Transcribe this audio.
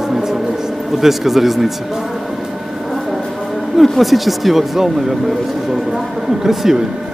Залізниця у нас. Одеська залізниця. Ну и классический вокзал, наверное, я бы сказал бы. Ну, красивый.